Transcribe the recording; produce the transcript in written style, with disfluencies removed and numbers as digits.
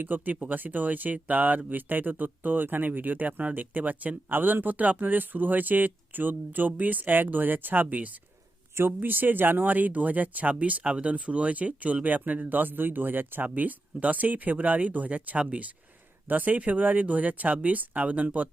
বিজ্ঞপ্তি প্রকাশিত হয়েছে, তার বিস্তারিত তথ্য এখানে ভিডিওতে আপনারা দেখতে পাচ্ছেন। আবেদনপত্র আপনাদের শুরু হয়েছে 24/1/2026, 24শে জানুয়ারি 2026 আবেদন শুরু হয়েছে, চলবে আপনাদের 10/2/2026, 10ই ফেব্রুয়ারি 2026, 10ই ফেব্রুয়ারি 2026 আবেদনপত্র।